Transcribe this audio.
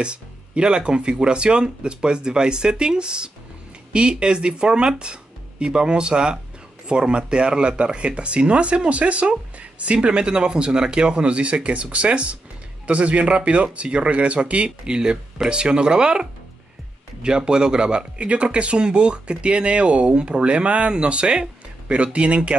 Es ir a la configuración, después Device Settings y SD Format, y vamos a formatear la tarjeta. Si no hacemos eso, simplemente no va a funcionar. Aquí abajo nos dice que success. Entonces, bien rápido, si yo regreso aquí y le presiono grabar, ya puedo grabar. Yo creo que es un bug que tiene o un problema, no sé, pero tienen que